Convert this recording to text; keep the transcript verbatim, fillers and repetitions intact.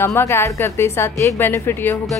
नमक ऐड करते ही साथ एक बेनिफिट ये होगा।